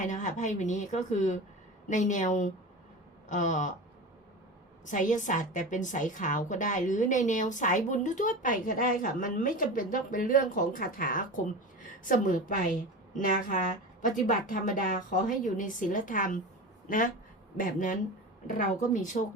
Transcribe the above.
นะคะไพ่วันนี้ก็คือในแนว ไสยศาสตร์แต่เป็นสายขาวก็ได้ หรือในแนวสายบุญทั่วๆไปก็ได้ค่ะ มันไม่จำเป็นต้องเป็นเรื่องของคาถาอาคมเสมอไปนะคะ ปฏิบัติธรรมดาขอให้อยู่ในศีลธรรมนะ แบบนั้นเราก็มีโชค